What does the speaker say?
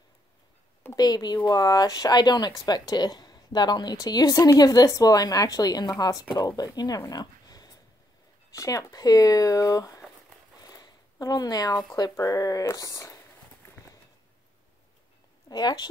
Baby wash. I don't expect that I'll need to use any of this while I'm actually in the hospital, but you never know. Shampoo. Little nail clippers. I actually